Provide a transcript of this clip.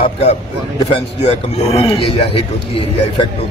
आपका डिफेंस जो है कमजोर होती है या हिट होती है या इफेक्ट।